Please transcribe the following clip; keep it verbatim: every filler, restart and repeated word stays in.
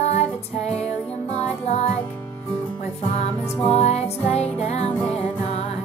I've a tale you might like, where farmers' wives lay down their knives.